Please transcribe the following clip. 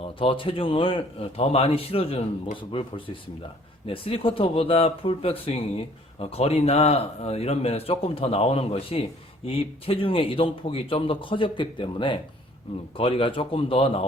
더 체중을 더 많이 실어주는 모습을 볼 수 있습니다. 네, 3쿼터보다 풀백스윙이 거리나 이런 면에서 조금 더 나오는 것이 이 체중의 이동폭이 좀 더 커졌기 때문에 거리가 조금 더.